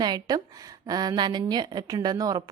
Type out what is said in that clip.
നന്നായിട്ടും നനഞ്ഞിട്ടുണ്ടെന്ന് ഉറപ്പ്.